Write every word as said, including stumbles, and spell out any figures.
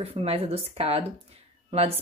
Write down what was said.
Perfume mais adocicado. Um lado.